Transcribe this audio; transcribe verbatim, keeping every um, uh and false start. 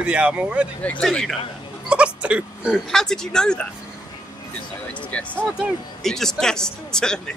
The album already. Yeah, exactly. Do you know that? Must do. How did you know that? He didn't know that, he just guessed. Oh, I don't. He just guessed Turnip.